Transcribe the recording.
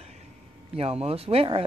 You almost went right.